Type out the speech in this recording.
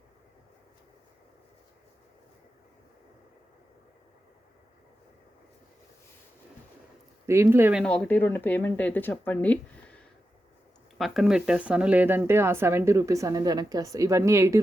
దీంట్లో ఏమైనా 1-2 పేమెంట్ అయితే చెప్పండి, పక్కన పెట్టేస్తాను. లేదంటే ఆ 70 రూపీస్ అనేది వెనక్కి వేస్తాను. ఇవన్నీ 80.